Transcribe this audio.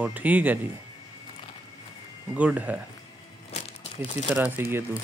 ठीक है जी, गुड है। इसी तरह से ये दूसरा।